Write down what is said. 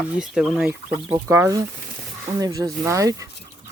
Їсти, вона їх покаже. Вони вже знають.